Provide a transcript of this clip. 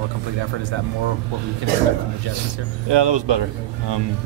Complete effort. Is that more what we can expect from the Jets this year? Yeah, that was better.